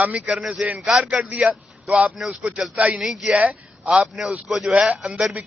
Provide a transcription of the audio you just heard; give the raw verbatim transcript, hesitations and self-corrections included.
करने से इनकार कर दिया, तो आपने उसको चलता ही नहीं किया है, आपने उसको जो है अंदर भी।